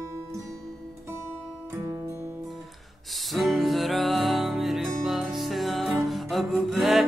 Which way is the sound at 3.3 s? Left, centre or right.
Centre.